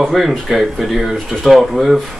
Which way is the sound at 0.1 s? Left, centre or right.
Centre.